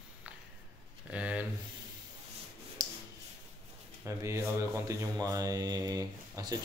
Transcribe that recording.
And maybe I will continue my. I said.